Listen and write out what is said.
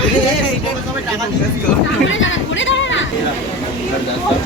ধরে দাঁড়া, ধরে দাঁড়া না।